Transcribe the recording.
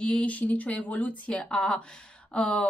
Și nicio evoluție a